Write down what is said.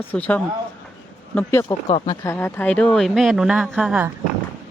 สู่ช่อง นมเปรี้ยวกกอกนะคะไทยด้วยแม่หนูนาค่ะ